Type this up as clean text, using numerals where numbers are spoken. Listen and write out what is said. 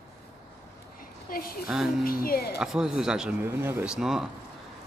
And I thought it was actually moving there, but it's not.